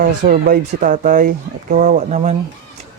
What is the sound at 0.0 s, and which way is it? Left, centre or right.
Speech, centre.